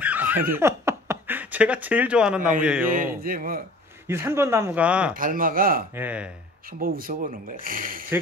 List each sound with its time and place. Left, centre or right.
0.0 s laughter: centre
0.5 s speech: centre
3.2 s speech: right
4.1 s speech: centre
5.1 s speech: right
5.9 s speech: centre
6.8 s speech: right